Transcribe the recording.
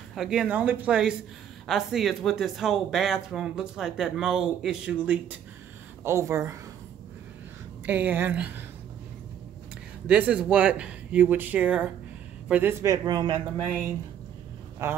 Again, the only place I see is with this whole bathroom. Looks like that mold issue leaked over. And this is what you would share for this bedroom and the main.